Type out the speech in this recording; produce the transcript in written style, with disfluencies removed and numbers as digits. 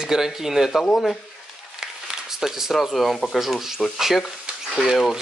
Гарантийные талоны. Кстати, сразу я вам покажу, что чек, что я его